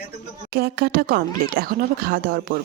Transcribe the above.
Cake কাটা complete, এখন হবে খাওয়া দাওয়ার পর্ব।